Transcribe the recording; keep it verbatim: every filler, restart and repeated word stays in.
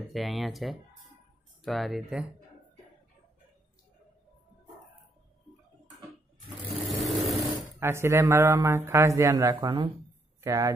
તે અહીંયા છે. તો આ રીતે આ સિલાઈ મારવામાં ખાસ ધ્યાન રાખવાનું કે આ.